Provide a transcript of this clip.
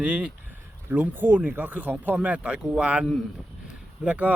นี้ หลุมคู่นี่ก็คือของพ่อแม่ต่อยกุวัน แล้วก็